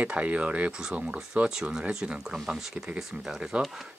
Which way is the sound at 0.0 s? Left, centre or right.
Right.